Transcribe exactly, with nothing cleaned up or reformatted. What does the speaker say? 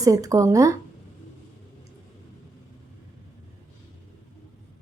சேர்த்துக்கோங்க.